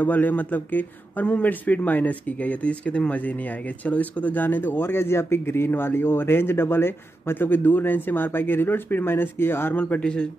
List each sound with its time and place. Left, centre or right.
0.0 s speech: left